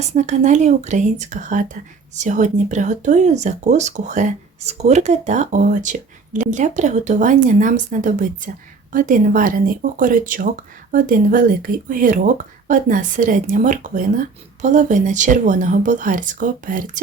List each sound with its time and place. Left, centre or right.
0.0 s speech: right